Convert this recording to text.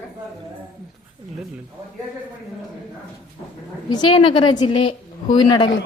ವಿಜಯನಗರ ಜಿಲ್ಲೆ ಹೂವಿನಡಗಲಿ.